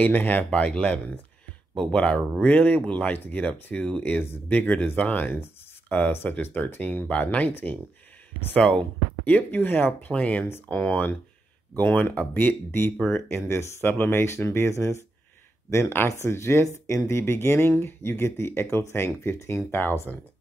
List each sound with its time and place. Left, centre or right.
0.0 s speech: left
2.4 s speech: left
4.0 s speech: left
8.5 s speech: centre
9.2 s speech: left